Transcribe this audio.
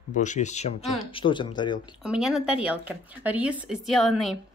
Будешь есть чем у тебя? Что у тебя на тарелке? У меня на тарелке рис, сделанный.